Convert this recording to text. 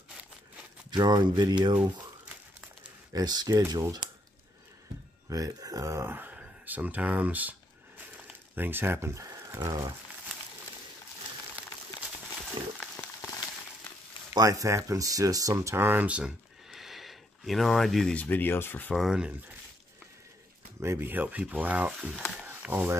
Drawing video as scheduled, but sometimes things happen. Life happens to us sometimes, and you know, I do these videos for fun and maybe help people out and all that.